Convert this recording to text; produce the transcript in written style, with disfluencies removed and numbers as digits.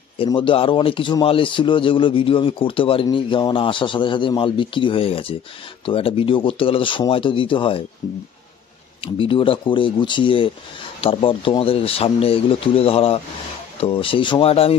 এর মধ্যে আরও অনেক কিছু মাল এসেছিলো যেগুলো ভিডিও আমি করতে পারিনি, কেননা আসার সাথে সাথে মাল বিক্রি হয়ে গেছে। তো একটা ভিডিও করতে গেলে তো সময় তো দিতে হয়, ভিডিওটা করে গুছিয়ে তারপর তোমাদের সামনে এগুলো তুলে ধরা, তো সেই সময়টা আমি।